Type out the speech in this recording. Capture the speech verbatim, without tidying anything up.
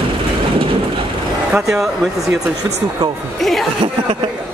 Katja möchte sich jetzt ein Schwitztuch kaufen. Ja.